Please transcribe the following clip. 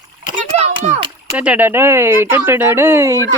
ടടടടേ, ടടടടേ.